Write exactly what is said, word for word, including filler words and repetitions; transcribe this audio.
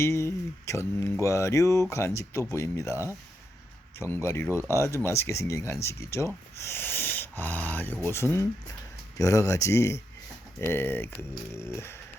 견과류 간식도 보입니다. 견과류로 아주 맛있게 생긴 간식이죠. 아, 요것은 여러 가지 에, 그.